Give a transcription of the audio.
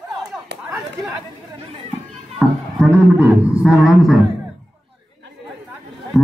தங்கம்பட்டி sir வாங்க sir.